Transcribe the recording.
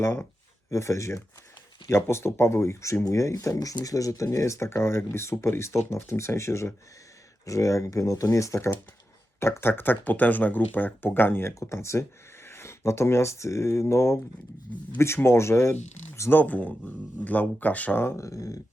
W Efezie. I apostoł Paweł ich przyjmuje i tam już myślę, że to nie jest taka jakby super istotna w tym sensie, że jakby no to nie jest taka tak potężna grupa jak poganie jako tacy. Natomiast no, być może znowu dla Łukasza.